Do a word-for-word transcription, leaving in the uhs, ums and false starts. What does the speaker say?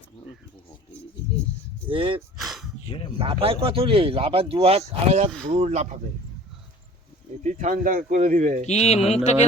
এ লাফায় কত রে, লাফায় দু হাত আড়াই হাত দূর লাফাবে। এটি ঠান্ডা করে দিবে। কি মুখটাকে।